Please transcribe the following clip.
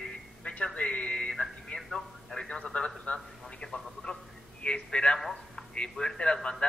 Fechas de nacimiento. Agradecemos a todas las personas que se comuniquen con nosotros y esperamos podértelas mandar.